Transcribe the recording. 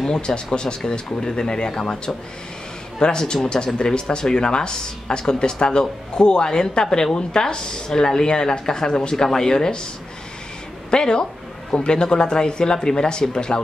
Muchas cosas que descubrir de Nerea Camacho. Pero has hecho muchas entrevistas, hoy una más. Has contestado 40 preguntas en la línea de las cajas de música mayores. Pero, cumpliendo con la tradición, la primera siempre es la